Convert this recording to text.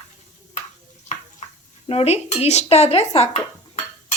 ನೋಡಿ, ಇಷ್ಟಾದರೆ ಸಾಕು.